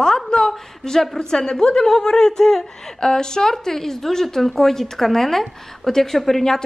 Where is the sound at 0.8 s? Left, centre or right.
Left.